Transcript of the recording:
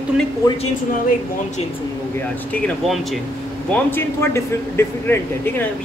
तुमने cold chain सुना होगा, एक वार्म चेन सुनोगे आज, ठीक है ना। वार्म चेन थोड़ा डिफरेंट है, ठीक है ना।